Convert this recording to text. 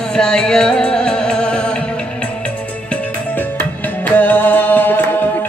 Sayang.